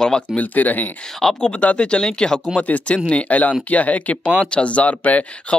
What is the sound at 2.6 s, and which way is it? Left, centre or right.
Speech, left.